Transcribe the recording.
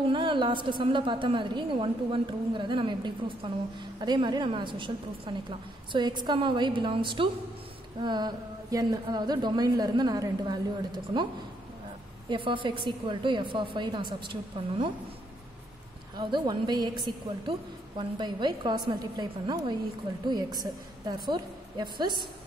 ட்ரூனா last சம்மில் பார்த்த மாதிரி இங்கே 1 to 1 ட்ரூங்கிறத நம்ம எப்படி ப்ரூஃப் பண்ணுவோம், அதே மாதிரி நம்ம as usual proof பண்ணிக்கலாம். So x comma y belongs to N, அதாவது டொமைன்லேருந்து நான் ரெண்டு வேல்யூ எடுத்துக்கணும். F of x equal to f of y நான் சப்ஸ்டியூட் பண்ணணும். அதாவது 1 by x equal to 1 by y, cross multiply பண்ணால் y equal to x. Therefore f is